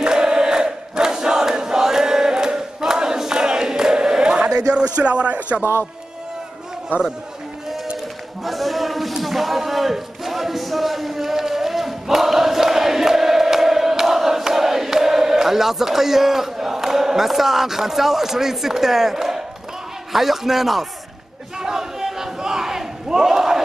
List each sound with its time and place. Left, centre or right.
0.0 s crowd: centre
8.5 s a sound: centre
20.1 s a man's voice: centre
21.5 s battle cry: centre